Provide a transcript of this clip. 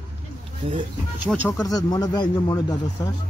Şımə ço kardəsət, manə və, incə manə dədə səşt?